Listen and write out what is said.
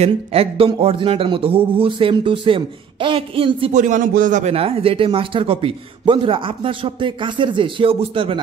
একদম অরিজিনালটার মতো হুবহু same to same, 1 ইঞ্চি পরিমাণও বোঝা যাবে না যে এটা মাস্টার কপি। বন্ধুরা, আপনার সবথেকে কাছের যে সেও বুঝতে পারবে না।